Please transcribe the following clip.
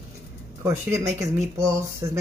Of course, she didn't make his meatballs, as